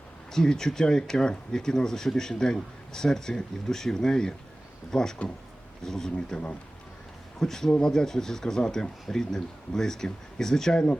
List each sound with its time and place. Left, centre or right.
0.3 s speech: centre